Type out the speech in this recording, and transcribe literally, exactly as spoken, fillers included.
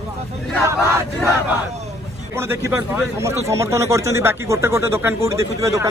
ଆପଣ ଦେଖିପାରୁଥିବେ, ସମସ୍ତେ ସମର୍ଥନ କରୁଛନ୍ତି। ବାକି ଗୋଟେ ଗୋଟେ ଦୋକାନ କୋଉଠି ଦେଖୁଥିବେ ଦୋକାନ।